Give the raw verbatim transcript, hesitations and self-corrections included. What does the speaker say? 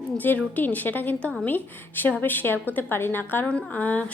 যে রুটিন সেটা কিন্তু আমি সেভাবে শেয়ার করতে পারি না, কারণ।